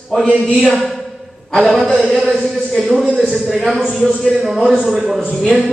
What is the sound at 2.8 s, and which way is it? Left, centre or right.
Speech, centre.